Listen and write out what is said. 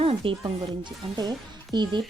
దీపం గురించి. అంటే ఈ దీపం.